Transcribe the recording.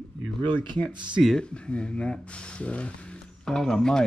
You really can't see it, and that's that on my